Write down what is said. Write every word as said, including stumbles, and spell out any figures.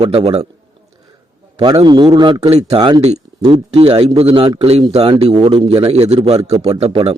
படம். படம் நூறு நாட்களை தாண்டி நூற்றி ஐம்பது நாட்களையும் தாண்டி ஓடும் என எதிர்பார்க்கப்பட்ட படம்.